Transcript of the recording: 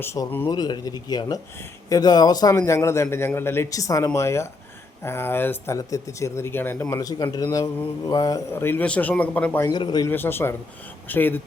ഷൊർണൂർ കഴിഞ്ഞിരിക്കുകയാണ്. ഇത് അവസാനം ഞങ്ങൾ വേണ്ട ഞങ്ങളുടെ ലക്ഷ്യസ്ഥാനമായ സ്ഥലത്ത് എത്തിച്ചേർന്നിരിക്കുകയാണ്. എന്റെ മനസ്സിൽ കണ്ടിരുന്ന റെയിൽവേ സ്റ്റേഷൻ എന്നൊക്കെ പറഞ്ഞാൽ ഭയങ്കര റെയിൽവേ സ്റ്റേഷനായിരുന്നു. പക്ഷേ ഇത്.